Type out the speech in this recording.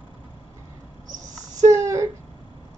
Sick.